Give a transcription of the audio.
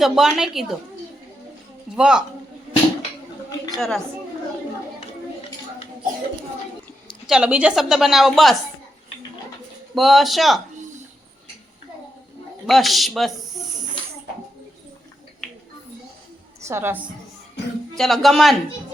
બ નહીં કીધું, વ. સરસ. ચલો, બીજો શબ્દ બનાવો. બસ. બસ, બસ, બસ. સરસ. ચલો, ગમન.